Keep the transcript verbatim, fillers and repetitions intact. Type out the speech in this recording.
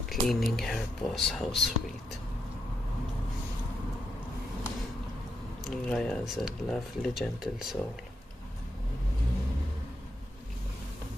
Cleaning her paws, how sweet. Raya is a lovely gentle soul.